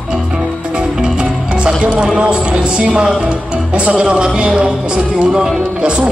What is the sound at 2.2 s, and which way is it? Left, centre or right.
A man's voice, right.